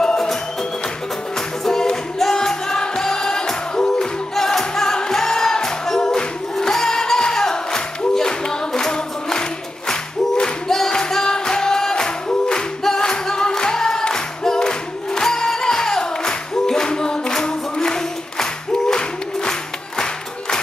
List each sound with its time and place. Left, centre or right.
0.0 s music: centre
1.6 s music: centre